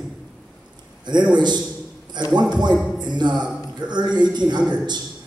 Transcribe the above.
And anyways, at one point in the early 1800s,